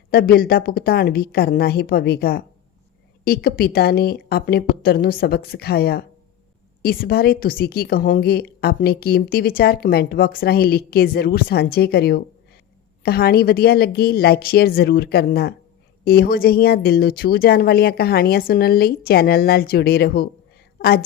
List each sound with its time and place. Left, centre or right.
0.1 s a woman's voice: left